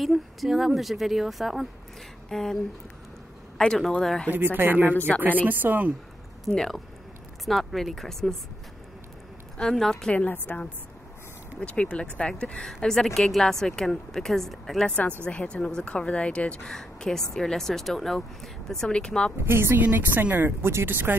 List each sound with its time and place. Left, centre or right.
0.0 s speech: centre
4.3 s speech: right
6.5 s speech: centre
9.6 s speech: centre
10.1 s a woman's voice: left; by 14.9 s centre
14.9 s a woman's voice: left
19.4 s speech: right
19.8 s speech: right